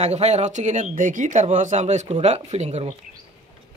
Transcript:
আগে ফায়ার হচ্ছে কিনা দেখি, তারপর হচ্ছে আমরা স্ক্রুটা ফিটিং করব।